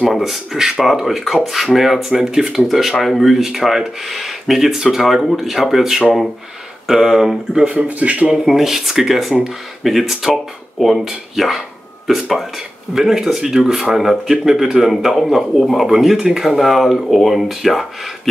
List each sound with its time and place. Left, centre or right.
0.1 s speech: centre
7.6 s speech: right
8.3 s speech: centre
16.4 s speech: centre